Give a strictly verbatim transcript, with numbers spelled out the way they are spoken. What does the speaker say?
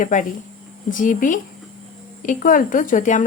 পারি GB equal to যদি আমরা।